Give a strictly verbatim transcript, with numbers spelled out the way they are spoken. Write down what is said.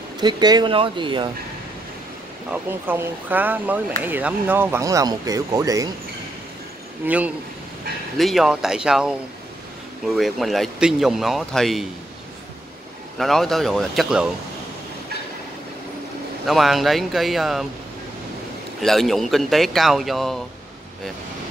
Thiết kế của nó thì nó cũng không khá mới mẻ gì lắm, nó vẫn là một kiểu cổ điển. Nhưng lý do tại sao người Việt mình lại tin dùng nó thì nó nói tới rồi là chất lượng. Nó mang đến cái uh, lợi nhuận kinh tế cao cho Việt.